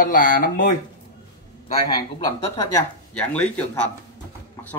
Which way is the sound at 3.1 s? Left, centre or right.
Centre.